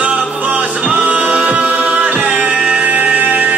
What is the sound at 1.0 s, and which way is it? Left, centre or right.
Music, right.